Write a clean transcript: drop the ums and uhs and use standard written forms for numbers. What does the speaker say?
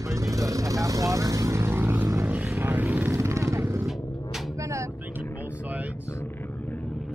We need a half water. Thinking both sides.